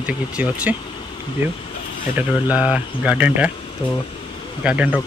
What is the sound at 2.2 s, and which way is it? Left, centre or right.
Speech, centre.